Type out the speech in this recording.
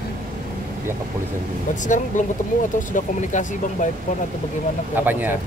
Pihak kepolisian sini. Berarti sekarang belum ketemu atau sudah komunikasi Bang by phone atau bagaimana? Apanya?